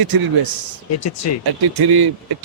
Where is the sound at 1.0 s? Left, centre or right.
Left.